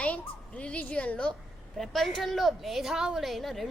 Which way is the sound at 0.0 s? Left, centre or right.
Left.